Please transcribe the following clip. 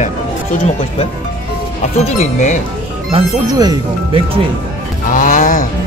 소주 먹고 싶어요? 아, 소주도 있네. 난 소주에 이거, 맥주에 이거. 아.